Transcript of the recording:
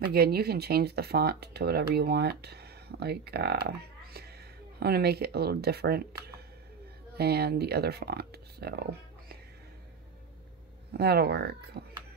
Again, you can change the font to whatever you want. Like, I want to make it a little different than the other font, so that'll work.